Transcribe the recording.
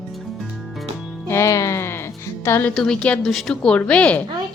হ্যাঁ, তাহলে তুমি কি আর দুষ্টু করবে? আমি।